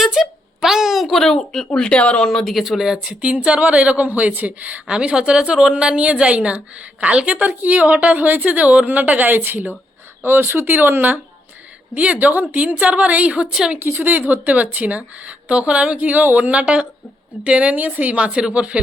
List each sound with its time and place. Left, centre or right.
0.0 s a sound: centre; by 2.3 s left
2.3 s speech: centre
3.2 s a woman's voice: right
4.9 s a woman's voice: centre; by 9.7 s right
10.2 s speech: right
11.9 s a woman's voice: right
13.7 s a woman's voice: right